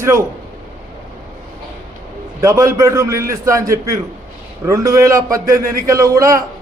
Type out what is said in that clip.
Double బెడ్రూమ్లు ఇల్లు ఇస్తా అని చెప్పిర్రు. 2018 ఎన్నికల్లో కూడా.